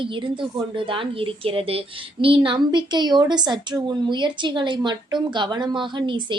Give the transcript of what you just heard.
இருந்து கொண்டுதான் இருக்கிறது. நீ நம்பிக்கையோடு சற்று உன் முயற்சிகளை மட்டும் கவனமாக நீ.